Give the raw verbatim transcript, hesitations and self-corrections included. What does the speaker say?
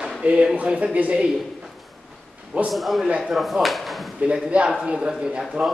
مخالفات جزائيه. وصل الأمر الاعترافات بالاعتداء على قانون الإجراءات الجنائية، اعتراف.